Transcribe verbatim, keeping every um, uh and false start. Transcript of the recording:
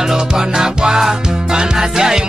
Lukona kwa. Anasya.